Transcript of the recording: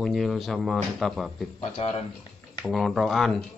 Unyil sama Seta Babit. Pacaran. Pengelontokan.